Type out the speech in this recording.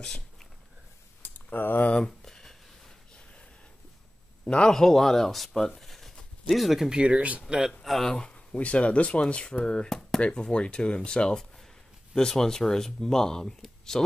Not a whole lot else, but these are the computers that we set up. This one's for Grateful 42 himself. This one's for his mom. So.